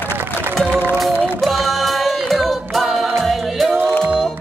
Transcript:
Люба, Люба, Люба.